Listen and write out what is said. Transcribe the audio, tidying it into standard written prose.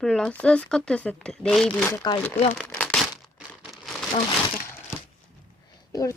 플러스 스커트 세트 네이비 색깔이고요. 아, 진짜. 이걸.